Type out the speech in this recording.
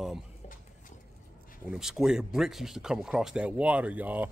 When them square bricks used to come across that water, y'all.